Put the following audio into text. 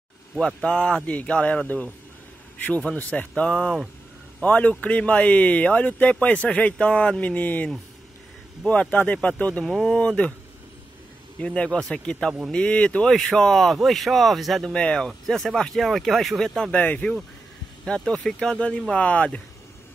Boa tarde, galera do Chuva no Sertão. Olha o clima aí, olha o tempo aí se ajeitando, menino. Boa tarde aí pra todo mundo. E o negócio aqui tá bonito. Oi, chove, Zé do Mel. Zé Sebastião, aqui vai chover também, viu? Já tô ficando animado.